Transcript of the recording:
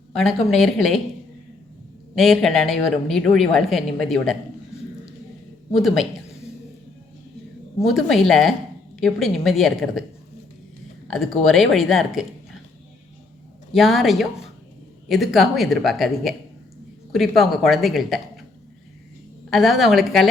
வணக்கம் நேயர்களே. நேயர்கள் அனைவரும் நீடூழி வாழ்க நிம்மதியுடன். முதுமையில் எப்படி நிம்மதியாக இருக்கிறது? அதுக்கு ஒரே வழி தான் இருக்குது. யாரையும் எதுக்காகவும் எதிர்பார்க்காதீங்க. குறிப்பாக உங்கள் குழந்தைகள்கிட்ட. அதாவது அவங்களுக்கு கல்யாணம்.